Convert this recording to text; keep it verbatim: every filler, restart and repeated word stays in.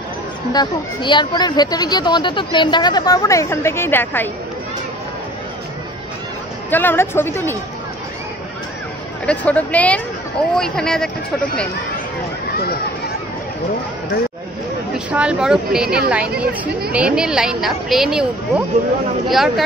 দেখো এয়ারপোর্টের ভেতরে গিয়ে তোমাদের তো প্লেন দেখাতে পারবো না, এখান থেকেই দেখাই। চলো আমরা ছবি তুলি। একটা ছোট প্লেন, ও এখানে আছে একটা ছোট প্লেন। বিশাল বড় প্লেনের লাইন দিয়েছি, প্লেনের লাইন না, প্লেনে উঠবো। এয়ার।